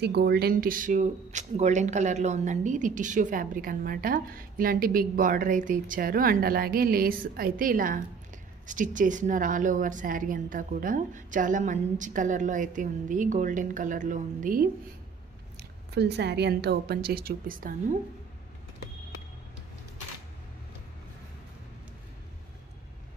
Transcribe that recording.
Golden tissue, golden కలర్లో ఉందండి. ఇది టిష్యూ ఫ్యాబ్రిక్ అనమాట. ఇలాంటి బిగ్ బార్డర్ అయితే ఇచ్చారు. అండ్ అలాగే లేస్ అయితే ఇలా స్టిచ్ చేసినారు. ఆల్ ఓవర్ శారీ అంతా కూడా చాలా మంచి కలర్లో అయితే ఉంది, గోల్డెన్ కలర్లో ఉంది. ఫుల్ శారీ అంతా ఓపెన్ చేసి చూపిస్తాను.